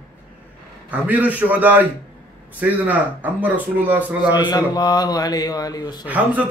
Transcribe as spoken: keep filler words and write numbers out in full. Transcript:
அமீரு ஷுஹதாய் சையதுனா அம்ம ரசூலுல்லாஹ் ஸல்லல்லாஹு அலைஹி வஸல்லம் ஸல்லல்லாஹு அலைஹி வஆலிஹி வஸல்லம். ஹம்சத்.